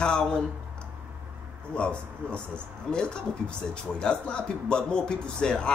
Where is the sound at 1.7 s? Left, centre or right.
Left.